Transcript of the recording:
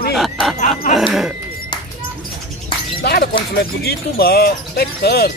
Nggak ada konslet begitu, Mbak. Vector.